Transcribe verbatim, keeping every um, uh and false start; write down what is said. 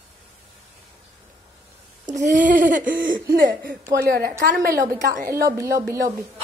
Ναι, πολύ ωραία. Κάνουμε λόμπι, λόμπι, λόμπι, λόμπι.